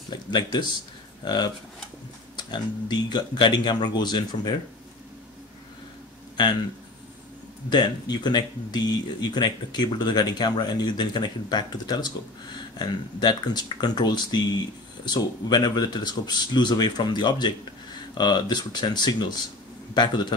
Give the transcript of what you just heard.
Like this, and the guiding camera goes in from here, and then you connect the cable to the guiding camera, and you then connect it back to the telescope, and that controls the, so whenever the telescope slews away from the object, this would send signals back to the